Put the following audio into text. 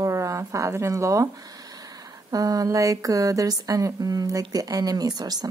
Father-in-law, like there's like the enemies or something.